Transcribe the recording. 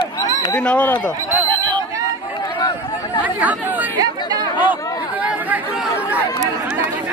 Adi nawara to.